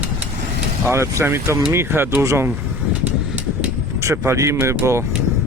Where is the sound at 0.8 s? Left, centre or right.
Right.